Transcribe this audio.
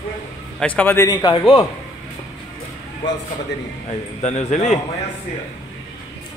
A escavadeirinha carregou? Qual a escavadeirinha? Da Neuzeli? Não, amanhã cedo.